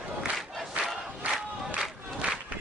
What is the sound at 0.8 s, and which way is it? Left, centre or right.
Crowd, right.